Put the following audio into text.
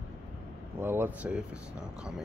Well, let's see if it's now coming.